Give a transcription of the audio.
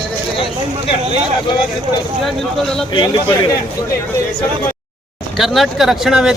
ಕರ್ನಾಟಕ ರಕ್ಷಣಾ ವೇದಿಕೆ.